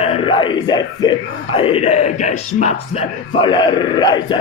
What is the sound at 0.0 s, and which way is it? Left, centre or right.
A man's voice, centre.